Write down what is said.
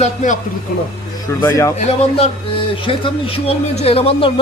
Düzeltme yaptırdık buna. Bizim Şurada yan elemanlar şeytanın işi olmayınca elemanlar.